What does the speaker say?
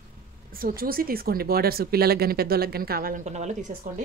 So చూసి తీసుకోండి borders, పిల్లలకు కానీ పెద్దోళ్ళకి కానీ కావాలనుకున్న వాళ్ళు తీసేసుకోండి.